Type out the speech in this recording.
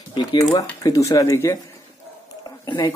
एक ये हुआ। फिर दूसरा देखिए, नहीं।